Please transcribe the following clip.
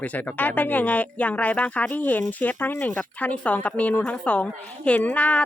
ไม่ใช่เตา แอดเป็นยังไงอย่างไรบ้างคะที่เห็นเชฟท่านที่หนึ่งกับท่านที่สองกับเมนูทั้งสองเห็นหน้า